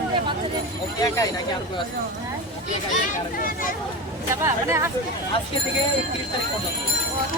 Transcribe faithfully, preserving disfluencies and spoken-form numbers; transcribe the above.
একাই নাকি আর কেউ আছে? যাবা মানে আজকে থেকে একত্রিশ তারিখ পর্যন্ত।